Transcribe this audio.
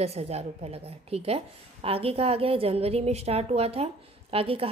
10,000 रुपये लगा है, ठीक है। आगे कहा गया है जनवरी में स्टार्ट हुआ था। आगे कहा।